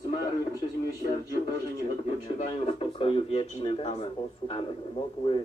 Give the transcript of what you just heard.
Zmarłych przez miłosierdzie Boże niech odpoczywają w pokoju wiecznym. Amen. Amen. Mogły.